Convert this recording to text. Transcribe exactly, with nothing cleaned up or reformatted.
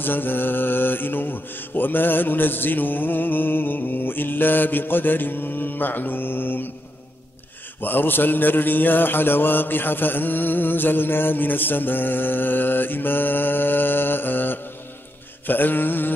خزائنه وما ننزله إلا بقدر معلوم. وأرسلنا الرياح لواقح فأنزلنا من السماء ماء فأنزلنا.